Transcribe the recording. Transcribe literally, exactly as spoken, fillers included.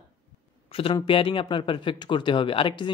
সুতরাং পেয়ারিং আপনার পারফেক্ট করতে হবে। আরেকটি।